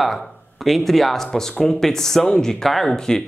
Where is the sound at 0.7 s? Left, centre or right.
Centre.